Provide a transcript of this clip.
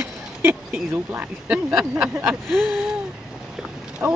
He's all black. Oh,